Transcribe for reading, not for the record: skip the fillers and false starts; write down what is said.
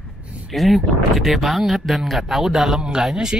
Ini gede banget dan nggak tahu dalam enggaknya sih.